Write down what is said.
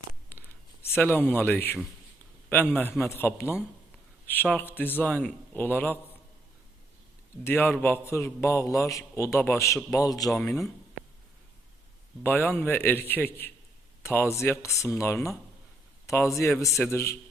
Selamun Aleyküm. Ben Mehmet Kaplan. Şark Design olarak Diyarbakır Bağlar Odabaşı Bal Camii'nin bayan ve erkek taziye kısımlarına taziye evi sedir.